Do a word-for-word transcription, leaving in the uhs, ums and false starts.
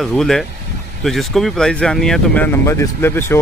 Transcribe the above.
Rule है। तो जिसको भी प्राइस जाननी है तो मेरा नंबर डिस्प्ले पे शो।